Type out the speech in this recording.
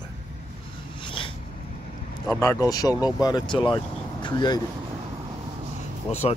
I'm not gonna show nobody till I create it. Once I